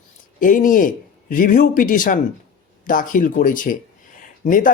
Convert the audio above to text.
এই নিয়ে review petition দাখিল করেছে। নেতা।